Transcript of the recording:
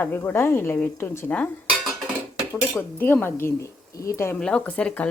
అవి కూడా ఇలా పెట్టి ఉంచిన. ఇప్పుడు కొద్దిగా మగ్గింది. ఈ టైంలో ఒకసారి.